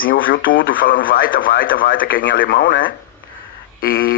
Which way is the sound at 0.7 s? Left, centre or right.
Left.